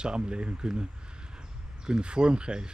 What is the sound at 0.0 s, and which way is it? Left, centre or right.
Speech, right.